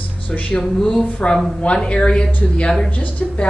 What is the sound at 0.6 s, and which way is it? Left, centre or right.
Speech, centre.